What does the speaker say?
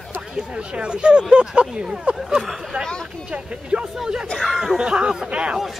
Fuck, he hasn't had a shower this year. I'm telling you. That fucking jacket. Did you want to smell the jacket? You'll pass out.